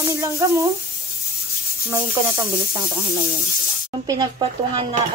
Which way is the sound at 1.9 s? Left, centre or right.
Centre.